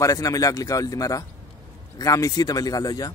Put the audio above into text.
Βαρεθεί να μιλάω αγγλικά όλη τη μέρα. Γαμηθείτε με λίγα λόγια.